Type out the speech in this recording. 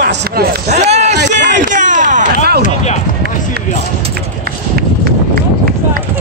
Sì, Silvia! Silvia!